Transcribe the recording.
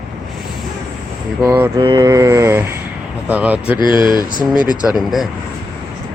이거를 하다가 드릴 10mm 짜리인데.